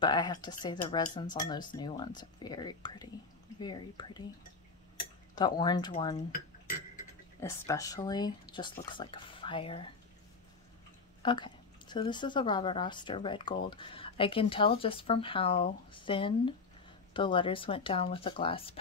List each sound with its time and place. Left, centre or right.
0.0 s speech: centre
5.3 s speech: centre
6.3 s cutlery: left
7.3 s speech: centre
11.2 s speech: centre